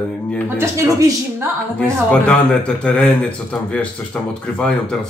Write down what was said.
Chociaż nie lubię zimna, ale pojechałabym. Niezbadane te tereny, co tam, wiesz, coś tam odkrywają teraz.